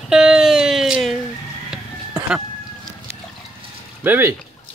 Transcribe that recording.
Hey. Baby.